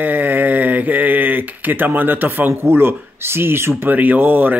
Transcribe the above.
Che ti ha mandato a fanculo, sii superiore.